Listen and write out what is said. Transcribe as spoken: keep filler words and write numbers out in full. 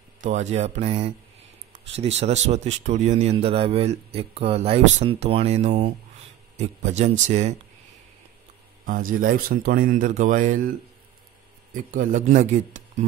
તો આજે આપણે શ્રી સરસ્વતી સ્ટુડિયોની અંદર આવેલ એક લાઈવ સંતવાણીનું એક ભજન છે. આજે લાઈવ સંતવાણીની અંદર ગવાયેલ એક લગ્ન ગીત.